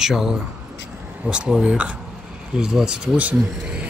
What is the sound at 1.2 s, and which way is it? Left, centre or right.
Speech, centre.